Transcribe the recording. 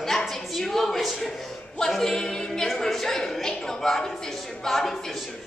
That makes you a wisher. One thing is for sure, you ain't no Bobby Fischer, Bobby Fischer.